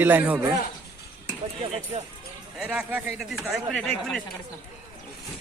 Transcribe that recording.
Line হবে। রাখ রাখ, এটা দিস, এক মিনিট এক মিনিট।